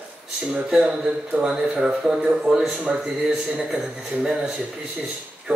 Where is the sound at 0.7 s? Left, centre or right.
Centre.